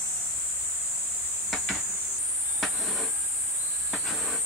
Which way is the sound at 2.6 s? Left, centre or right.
Centre.